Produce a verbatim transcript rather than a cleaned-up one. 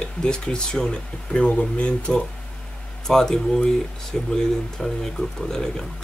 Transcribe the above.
Descrizione e primo commento, fate voi se volete entrare nel gruppo Telegram.